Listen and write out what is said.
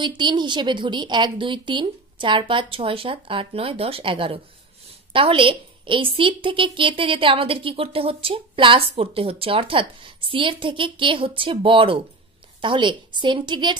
2, 3 হিসেবে ধরি, 1, 2, 3, 4, 5, 6, 7, 8, 9, 10, 11। তাহলে এই সি থেকে কেতে যেতে আমাদের কি করতে হচ্ছে? প্লাস করতে হচ্ছে, অর্থাৎ সি এর থেকে কে হচ্ছে বড়। তাহলে সেন্টিগ্রেড।